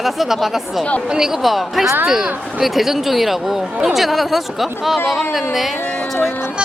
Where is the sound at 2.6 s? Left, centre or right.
Centre.